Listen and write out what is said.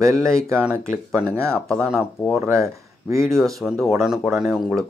Bell ஐக்கானை click பண்ணுங்கள். அப்போ தான் நான் போடுற வீடியோஸ் வந்து உடனுக்குடனே உங்களுக்கு.